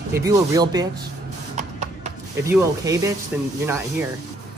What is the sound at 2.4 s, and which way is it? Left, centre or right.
Speech, centre.